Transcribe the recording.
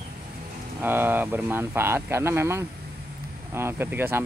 Bermanfaat karena memang ketika sampai.